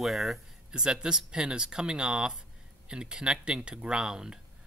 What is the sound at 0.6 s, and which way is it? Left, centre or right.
Speech, centre.